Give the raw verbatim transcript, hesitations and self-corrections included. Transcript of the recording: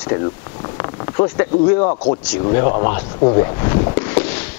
してる。そして上はこっち、上はまっすぐ上。